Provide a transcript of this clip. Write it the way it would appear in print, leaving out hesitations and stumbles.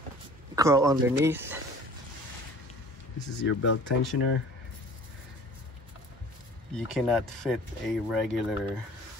Crawl underneath. This is your belt tensioner. You cannot fit a regular